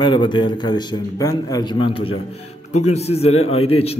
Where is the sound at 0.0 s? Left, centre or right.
Centre.